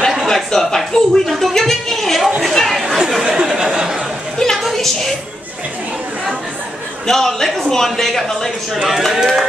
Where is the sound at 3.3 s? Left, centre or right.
Centre.